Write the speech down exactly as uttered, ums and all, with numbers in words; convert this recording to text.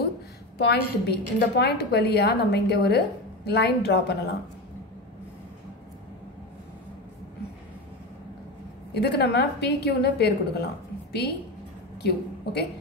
Point B. இந்த பாயிண்ட்டுக்கு வழியாக நம்ம இங்கே ஒரு லைன் ட்ரா பண்ணலாம். இதுக்கு நம்ம பிக்யூன்னு பேர் கொடுக்கலாம். P Q. Okay.